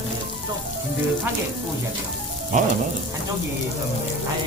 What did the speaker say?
좀 진득하게 구우셔야 돼요. 맞아, 맞아. 한쪽이 좀 이제.